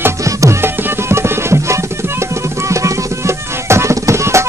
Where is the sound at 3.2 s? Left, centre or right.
Right.